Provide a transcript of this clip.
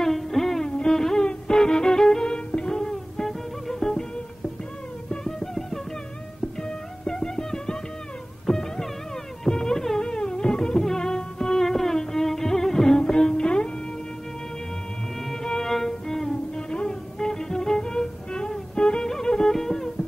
(no speech)